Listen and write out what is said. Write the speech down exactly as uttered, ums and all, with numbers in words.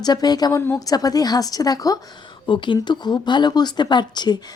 লজ্জা পেয়ে কেমন মুখ চাপা দিয়ে হাসছে দেখো। ও কিন্তু খুব ভালো বুঝতে পারছে।